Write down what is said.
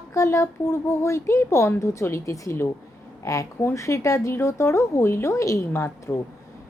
বাক্যালাপ পূর্ব হইতেই বন্ধ চলিতেছিল, এখন সেটা দৃঢ়তর হইল এইমাত্র।